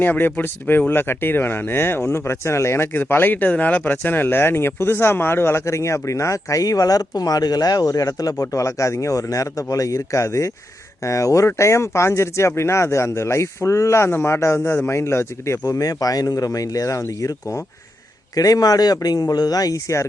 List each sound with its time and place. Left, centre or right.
0.0 s speech: left
15.6 s speech: left
18.3 s speech: left